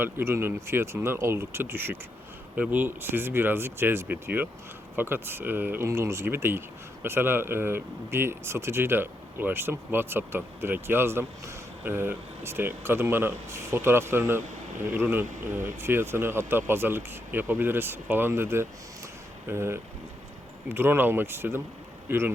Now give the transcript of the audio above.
Ürünün fiyatından oldukça düşük ve bu sizi birazcık cezbediyor. Fakat umduğunuz gibi değil. Mesela bir satıcıyla ulaştım. WhatsApp'tan direkt yazdım. İşte kadın bana fotoğraflarını, ürünün fiyatını, hatta pazarlık yapabiliriz falan dedi. Drone almak istedim. Ürün.